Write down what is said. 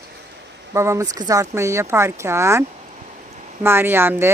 Babamız kızartmayı yaparken Meryem de